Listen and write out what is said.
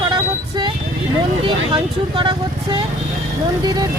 করা হচ্ছে, মন্দির ভাঙচুর করা হচ্ছে, মন্দিরের।